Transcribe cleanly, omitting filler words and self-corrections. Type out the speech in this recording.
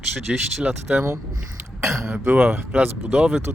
30 lat temu była plac budowy.